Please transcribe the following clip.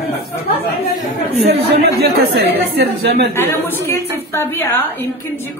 سر الجمال ديالك سعيدة، سر الجمال ديالك. أنا مشكلتي في الطبيعة، يمكن تجيكم.